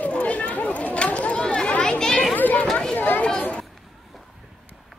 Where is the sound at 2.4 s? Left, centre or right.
Left.